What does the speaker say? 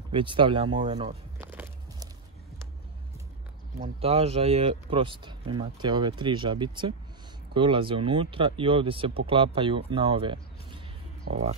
Već stavljamo ove nove. Montaža je prosta. Imate ove tri žabice koje ulaze unutra i ovdje se poklapaju na ove ovako.